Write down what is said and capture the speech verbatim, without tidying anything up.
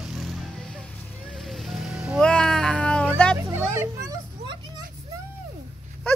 Wow, that's amazing. I was walking on snow.